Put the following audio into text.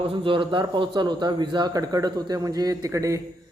पासून जोरदार पाऊस चालू होता, विजा कडकडत होत्या, म्हणजे तिकडे.